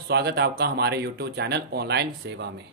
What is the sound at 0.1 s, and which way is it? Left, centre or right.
Speech, right.